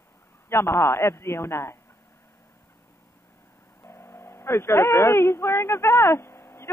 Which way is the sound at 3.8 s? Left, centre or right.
Left.